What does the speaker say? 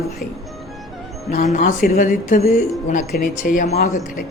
நான் ஆசீர்வதித்தது உனக்கு நிச்சயமாக கிடைக்கும்.